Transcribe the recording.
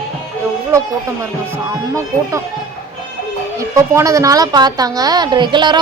எவ்வளோ கூட்டம் பாருங்க, செம்ம கூட்டம். இப்போ போனதுனால பார்த்தாங்க. ரெகுலராக.